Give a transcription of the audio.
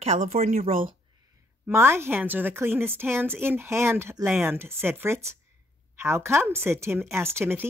California roll. "My hands are the cleanest hands in Handland," said Fritz. "How come?" Asked Timothy.